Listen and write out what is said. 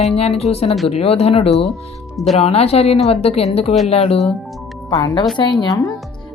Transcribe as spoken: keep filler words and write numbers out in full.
సైన్యాన్ని చూసిన దుర్యోధనుడు ద్రోణాచార్యుని వద్దకు ఎందుకు వెళ్ళాడు? పాండవ సైన్యం.